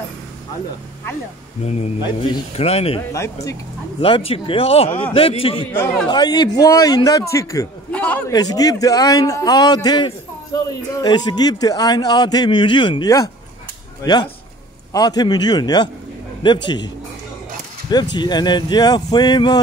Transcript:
Halle. Halle. No, Leipzig? Kleine. Leipzig? Leipzig, ja, oh, Leipzig. Ich war in Leipzig. Es gibt ein Arte Museum, ja? Ja? Arte Museum, ja? Leipzig. Leipzig, and sehr famous.